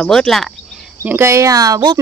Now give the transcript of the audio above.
Bớt lại những cái búp.